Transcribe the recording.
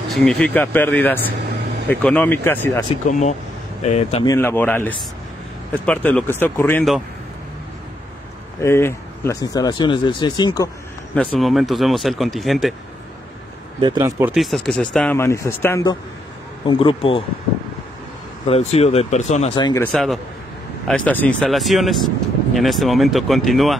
Significa pérdidas económicas, así como también laborales. Es parte de lo que está ocurriendo en las instalaciones del C5. En estos momentos vemos el contingente de transportistas que se está manifestando. Un grupo reducido de personas ha ingresado a estas instalaciones y en este momento continúa.